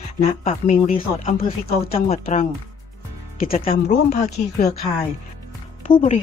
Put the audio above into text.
ณ ปากเมงรีสอร์ทอำเภอสิเกาจังหวัดตรัง กิจกรรมร่วมภาคีเครือข่าย ผู้บริ